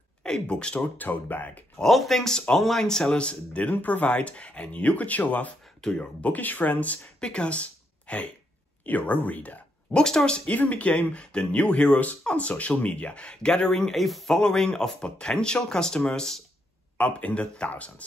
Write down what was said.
A bookstore tote bag. All things online sellers didn't provide, and you could show off to your bookish friends because, hey, you're a reader. Bookstores even became the new heroes on social media, gathering a following of potential customers up in the thousands.